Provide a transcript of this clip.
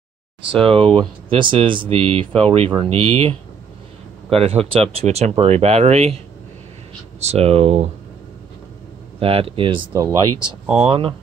So this is the Fel Reaver knee. Got it hooked up to a temporary battery. So that is the light on.